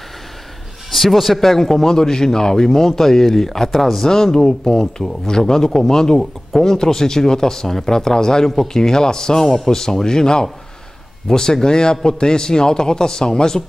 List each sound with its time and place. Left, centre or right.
0.9 s a man's voice: centre
4.1 s a man's voice: centre